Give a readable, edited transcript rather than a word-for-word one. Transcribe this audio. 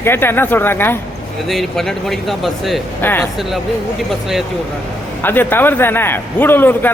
கேட்டால் என்ன சொல்கிறாங்க? இது 12 மணிக்கு தான் பஸ்ஸு. பஸ் இல்லை, அப்படியே ஊட்டி பஸ்ஸில் ஏற்றி விட்றாங்க. அது தவறு தானே? கூடலூர்.